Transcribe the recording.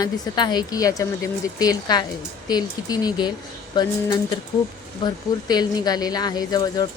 दिसत आहे की याच्यामध्ये म्हणजे तेल किती निघेल, पण नंतर खूप भरपूर तेल निघालेलं आहे. जवळजवळ.